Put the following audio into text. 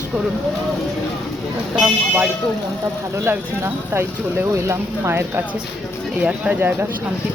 করুন। একটা বাড়িতেও মনটা ভালো লাগছে না, তাই চলেও এলাম মায়ের কাছে। এই একটা জায়গা শান্তি।